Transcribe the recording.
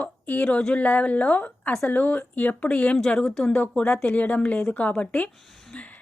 ఈ రోజులలో అసలు ఎప్పుడు ఏం జరుగుతుందో కూడా తెలియడం లేదు కాబట్టి.